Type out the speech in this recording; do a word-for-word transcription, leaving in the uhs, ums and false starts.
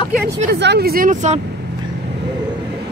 Okay, und ich würde sagen, wir sehen uns dann.